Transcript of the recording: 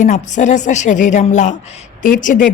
అప్సరస శరీరంలా తీర్చిదిద్దారు.